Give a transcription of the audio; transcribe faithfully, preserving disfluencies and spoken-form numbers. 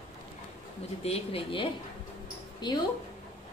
मुझे देख रही है पीयू।